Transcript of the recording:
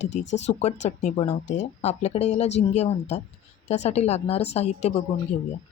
पद्धतीचं सुकट चटणी बनवते. आपल्याकडे याला झिंगे म्हणतात. त्यासाठी लागणारं साहित्य बघून घेऊया.